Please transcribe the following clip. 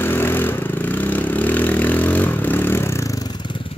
(no speech)